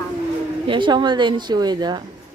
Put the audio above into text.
Ja, schau mal deine Schuhe da.